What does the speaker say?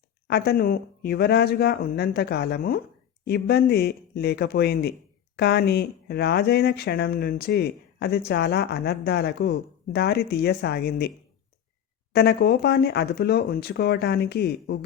అతను యువరాజుగా ఉన్నంతకాలము ఇబ్బంది లేకపోయింది. కానీ రాజైన క్షణం నుంచి అది చాలా అనర్థాలకు దారి తీయసాగింది. తన కోపాన్ని అదుపులో ఉంచుకోవటానికి.